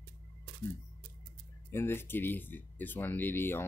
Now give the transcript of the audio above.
And this kitty is one of the